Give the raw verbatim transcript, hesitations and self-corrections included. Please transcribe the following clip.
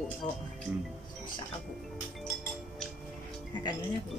骨头，嗯，啥骨头？还感觉那骨。